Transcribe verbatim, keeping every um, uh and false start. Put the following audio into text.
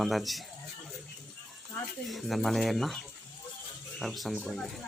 வந்தாச்சு. இந்த மலை ஏறினா கருப்புசாமி கோயில்.